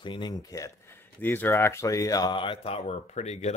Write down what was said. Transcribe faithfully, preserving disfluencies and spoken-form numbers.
Cleaning kit. These are actually, uh, I thought were a pretty good